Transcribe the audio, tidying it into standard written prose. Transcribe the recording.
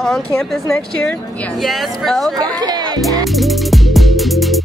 On campus next year? Yes. Yes, for sure. Okay.